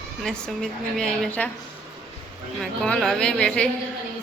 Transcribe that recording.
ને સુમિતને બી અહીં બેઠા. મેં કોલ હવે બેઠી.